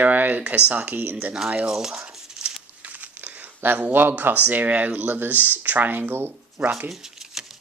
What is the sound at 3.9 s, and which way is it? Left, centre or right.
Speech, right.